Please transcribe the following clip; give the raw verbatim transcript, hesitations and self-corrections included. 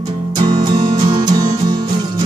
(no speech)